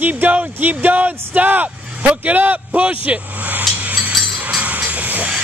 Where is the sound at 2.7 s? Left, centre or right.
Right.